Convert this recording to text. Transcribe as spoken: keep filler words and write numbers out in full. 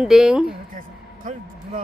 Ending.